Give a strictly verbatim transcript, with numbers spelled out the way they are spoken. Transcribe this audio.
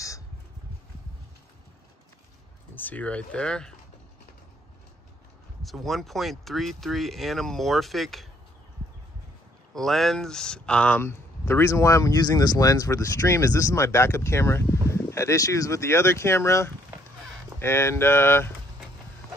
You can see right there. It's a one point three three anamorphic lens. Um, the reason why I'm using this lens for the stream is this is my backup camera. Had issues with the other camera, and uh,